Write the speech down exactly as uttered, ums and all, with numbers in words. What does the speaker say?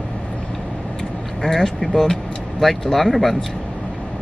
I guess people like the longer ones.